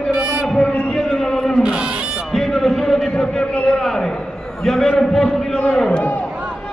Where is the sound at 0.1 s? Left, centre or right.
Centre.